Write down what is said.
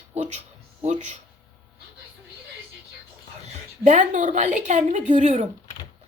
Uç. Uç. Ben normalde kendimi görüyorum.